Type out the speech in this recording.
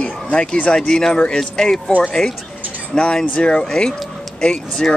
Nike's ID number is A489088.